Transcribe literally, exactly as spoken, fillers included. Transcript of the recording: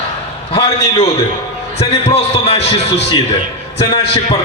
Гарні люди. Це не просто наші сусіди, це наші партнери.